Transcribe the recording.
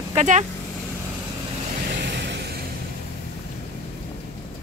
가자.